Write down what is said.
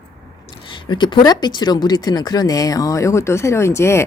이렇게 보랏빛으로 물이 드는 그런 애예요. 요것도 새로 이제